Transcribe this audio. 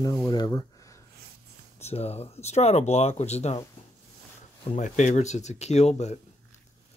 Whatever. It's a Stratoblock, which is not one of my favorites. It's a keel, but